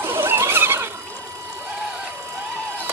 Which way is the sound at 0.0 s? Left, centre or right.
Right.